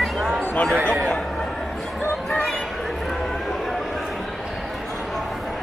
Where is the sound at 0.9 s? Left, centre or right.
Centre.